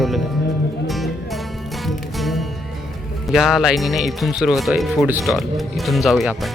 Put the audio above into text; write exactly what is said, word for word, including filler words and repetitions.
ठेवलेलं आहे. या लाईनीने इथून सुरू होतोय फूड स्टॉल. इथून जाऊया आपण.